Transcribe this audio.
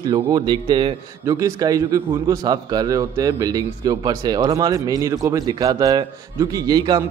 लोगों को देखते हैं जो कि इस काइजू के खून को साफ कर रहे होते हैं बिल्डिंग्स के ऊपर से, और हमारे मेन हीरो को भी दिखाता है जो कि यही काम।